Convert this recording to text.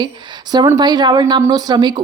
શ્રવણભાઈ રાવળ નામનો શ્રમિક.